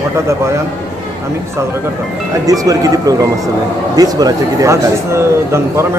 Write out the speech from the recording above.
मोठ्या दबाज्यान आमी साजरो करतात. आज दीसभर कितें प्रोग्राम आसतले? दीसभराचे कितें? आज दनपारां.